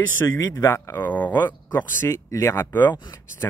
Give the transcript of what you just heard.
Ce 8 va recorser les rapports. C'est un